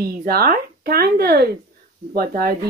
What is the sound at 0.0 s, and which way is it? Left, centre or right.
Speech, right.